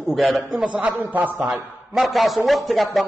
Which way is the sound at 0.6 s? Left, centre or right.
Centre.